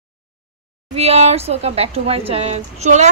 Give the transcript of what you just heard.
Viewers, welcome back to my channel. চলে।